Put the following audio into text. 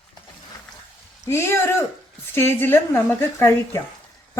ഈ ഒരു സ്റ്റേജിലും നമുക്ക് കഴിക്കാം.